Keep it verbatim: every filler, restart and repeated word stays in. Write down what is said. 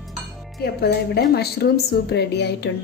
Okay, അപ്പോൾ ഇവിടെ mushroom soup ready ആയിട്ടുണ്ട്.